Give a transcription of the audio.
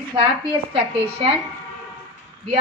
Happiest occasion. We